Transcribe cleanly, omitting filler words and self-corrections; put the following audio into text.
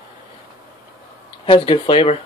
Has good flavor.